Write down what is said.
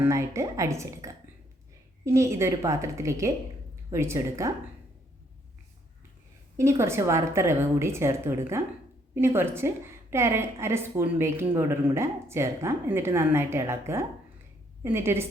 നന്നായിട്ട് അടിച്ചെടുക്കാം. ഇനി ഇതൊരു പാത്രത്തിലേക്ക് ഒഴിച്ചെടുക്കാം. ഇനി കുറച്ച് വറുത്ത റവ കൂടി ചേർത്ത് കൊടുക്കാം. പിന്നെ കുറച്ച് ഒരു അര സ്പൂൺ ബേക്കിംഗ് പൗഡറും കൂടെ ചേർക്കാം. എന്നിട്ട് നന്നായിട്ട് ഇളക്കുക. എന്നിട്ടൊരു